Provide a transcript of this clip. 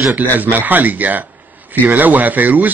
الأزمة الحالية. فيما نوه فيروز.